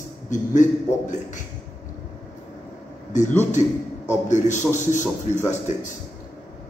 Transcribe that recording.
Be made public. The looting of the resources of Rivers State.